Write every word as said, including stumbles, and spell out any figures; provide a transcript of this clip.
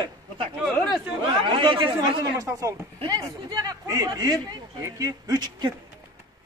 Вот так. Ортодон келсин, ортодон башталса болду. Судьяга. Бир, эки, үч, кет.